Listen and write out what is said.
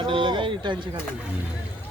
এটা আনছি খালি।